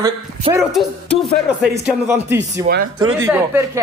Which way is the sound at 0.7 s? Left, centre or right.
Centre.